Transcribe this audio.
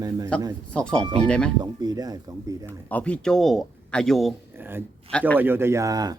ไม่ สัก น่า 2 ปีได้ไหม 2 ปีได้2 ปีได้ อ๋อพี่โจอโย เจ้าอโยธยา